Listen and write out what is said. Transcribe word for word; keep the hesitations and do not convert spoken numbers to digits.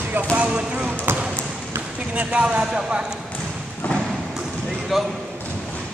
Y'all following through, taking that dollar out your pocket. There you go.